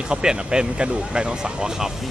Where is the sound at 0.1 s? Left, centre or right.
Centre.